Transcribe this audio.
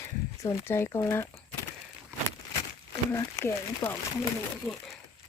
สนใจเกาลัด เกาลัดแก่หรือเปล่าก็ไม่รู้นี่